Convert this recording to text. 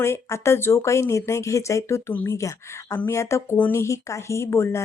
आता जो काही निर्णय घ्यायचा आहे तो तुम्ही घ्या, आम्ही आता कोणीही काहीही बोलणार.